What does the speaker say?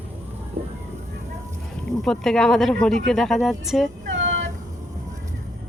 উপর থেকে আমাদের হরিকে দেখা যাচ্ছে।